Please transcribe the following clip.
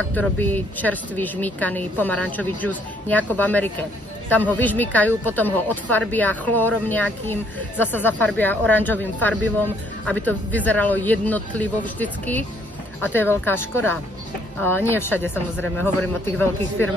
To robí čerstvý žmýkaný pomarančový džús, nejako v Amerike. Tam ho vyžmýkajú, potom ho odfarbia chlórom nejakým, zasa zafarbia oranžovým farbivom, aby to vyzeralo jednotlivo vždycky. A to je veľká škoda. A nie všade samozrejme, hovorím o tých veľkých firmách.